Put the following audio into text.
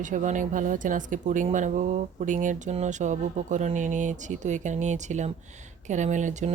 সবাই অনেক ভালো আছেন। আজকে পুডিং বানাবো। পুডিংয়ের জন্য সব উপকরণ নিয়ে নিয়েছি। তো এখানে নিয়েছিলাম ক্যারামেলের জন্য।